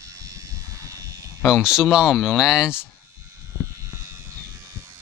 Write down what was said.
我用 zoom 啦，我唔用 lens。